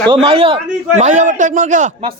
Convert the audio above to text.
ও মাইয়া মাইয়া ট্যাগ মার্কা।